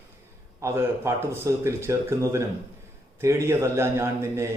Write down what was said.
അത് പാട്ടുപുസ്തകത്തിൽ ചേർക്കുന്നതിനും തേടിയതല്ല ഞാൻ നിന്നെ.